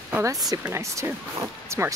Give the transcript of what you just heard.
Oh, that's super nice too. It's more